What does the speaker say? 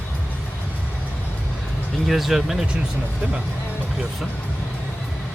İngilizce öğretmeni 3. sınıf değil mi? Evet. Bakıyorsun.